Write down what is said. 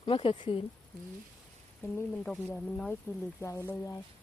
มะเขือคืน อันนี้มันดมใหญ่มันน้อยปีหลีกใหญ่เลยยาย